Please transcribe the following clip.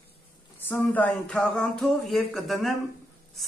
Սննդային թաղանթով եւ կդնեմ։